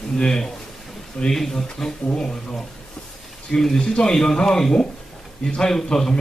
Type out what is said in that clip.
이제 얘기는 다 들었고, 그래서 지금 이제 실정이 이런 상황이고 24일부터 전면.